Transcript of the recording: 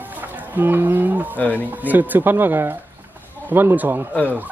อืม เออนี่นี่ สืบพันธุ์ว่าก็ประมาณ12,000 เออ